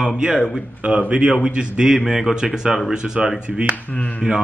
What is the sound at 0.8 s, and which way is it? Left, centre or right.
Speech, right.